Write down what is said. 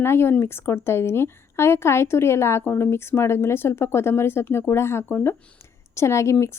ಚೆನ್ನಾಗಿ ಒಂದು ಮಿಕ್ಸ್ ಕೊಡ್ತಾಯಿದ್ದೀನಿ. ಹಾಗೆ ಕಾಯಿ ತುರಿ ಎಲ್ಲ ಹಾಕ್ಕೊಂಡು ಮಿಕ್ಸ್ ಮಾಡಿದ್ಮೇಲೆ ಸ್ವಲ್ಪ ಕೊತ್ತಂಬರಿ ಸೊಪ್ಪನ್ನ ಕೂಡ ಹಾಕ್ಕೊಂಡು ಚೆನ್ನಾಗಿ ಮಿಕ್ಸ್.